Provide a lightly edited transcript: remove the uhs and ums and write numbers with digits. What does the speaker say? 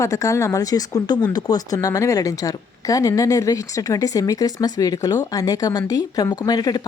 పథకాలను అమలు చేసుకుంటూ ముందుకు వస్తున్నామని వెల్లడించారు. ఇక నిన్న నిర్వహించినటువంటి సెమీ క్రిస్మస్ వేడుకలో అనేక మంది ప్రముఖమైనటువంటి